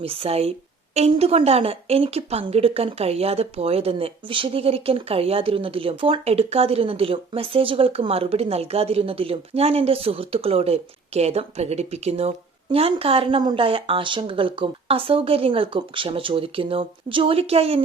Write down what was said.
മിസ്സായി. എന്തുകൊണ്ടാണ് എനിക്ക് പങ്കെടുക്കാൻ കഴിയാതെ പോയതെന്ന് വിശദീകരിക്കാൻ കഴിയാതിരുന്നതിലും ഫോൺ എടുക്കാതിരുന്നതിലും മെസ്സേജുകൾക്ക് മറുപടി നൽകാതിരുന്നതിലും ഞാൻ എന്റെ സുഹൃത്തുക്കളോട് ഖേദം പ്രകടിപ്പിക്കുന്നു. ഞാൻ കാരണമുണ്ടായ ആശങ്കകൾക്കും അസൗകര്യങ്ങൾക്കും ക്ഷമ ചോദിക്കുന്നു. ജോലിക്കായി.